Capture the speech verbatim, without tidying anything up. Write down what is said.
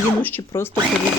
Чи просто.